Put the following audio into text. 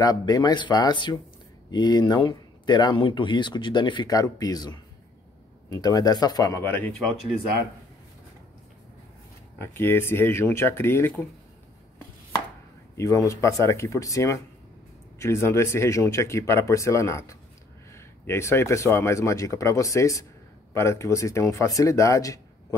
Bem mais fácil e não terá muito risco de danificar o piso. Então é dessa forma. Agora a gente vai utilizar aqui esse rejunte acrílico e vamos passar aqui por cima, utilizando esse rejunte aqui para porcelanato. E é isso aí, pessoal, mais uma dica para vocês, para que vocês tenham facilidade.